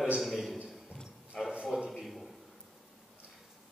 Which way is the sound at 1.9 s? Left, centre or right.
Centre.